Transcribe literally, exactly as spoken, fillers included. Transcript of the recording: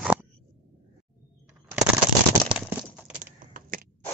(no speech)